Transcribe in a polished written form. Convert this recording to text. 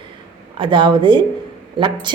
அதாவது லட்ச.